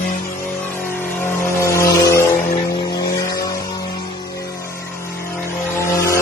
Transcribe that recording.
(no speech)